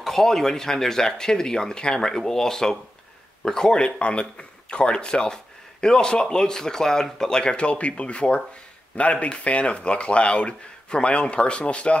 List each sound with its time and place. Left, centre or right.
0.0 s speech: centre; by 12.0 s left